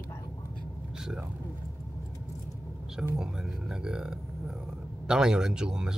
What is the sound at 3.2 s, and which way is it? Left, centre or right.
A man's voice, centre.